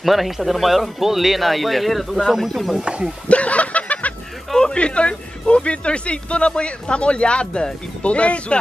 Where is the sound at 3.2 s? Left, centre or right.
Left.